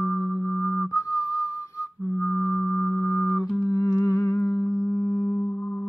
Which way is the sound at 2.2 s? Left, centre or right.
Left.